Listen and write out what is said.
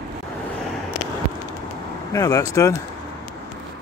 Now that's done.